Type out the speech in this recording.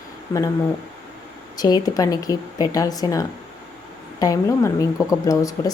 మనము చేతి పనికి పెట్టాల్సిన టైంలో మనం ఇంకొక బ్లౌజ్ కూడా.